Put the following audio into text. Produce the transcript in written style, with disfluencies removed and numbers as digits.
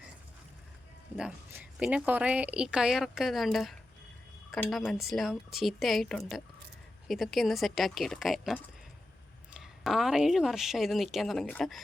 ഇതാ പിന്നെ കുറേ ഈ കയറൊക്കെ ഇതാണ്ട് കണ്ടാൽ മനസ്സിലാവും ചീത്തയായിട്ടുണ്ട്. ഇതൊക്കെ ഒന്ന് സെറ്റാക്കി എടുക്കാം. എന്നാൽ 6-7 വർഷം ഇത് നിൽക്കാൻ തുടങ്ങിയിട്ട്.